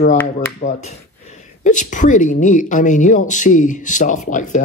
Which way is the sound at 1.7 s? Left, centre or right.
Left.